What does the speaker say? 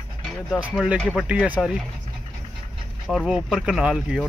ये 10 मरले की पट्टी है सारी, और वो ऊपर कनाल की। और।